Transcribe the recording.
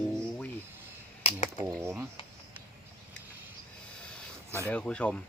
ย นี่ครับผม มาเด้อคุณผู้ชม